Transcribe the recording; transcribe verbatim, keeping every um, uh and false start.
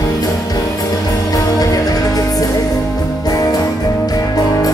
You're living in the city.